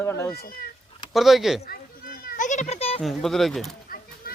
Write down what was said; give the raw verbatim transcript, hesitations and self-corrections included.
ഇപ്പുറത്തേക്ക്, ഇപ്പുറത്തേക്ക്.